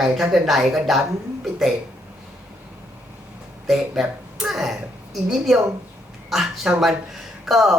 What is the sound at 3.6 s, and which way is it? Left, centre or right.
A woman's voice, centre.